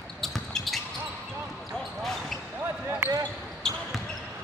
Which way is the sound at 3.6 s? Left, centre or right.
Centre.